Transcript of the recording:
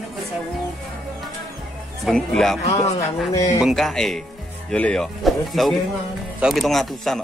Bengkake. Ya, Lek, ya. 1700-an.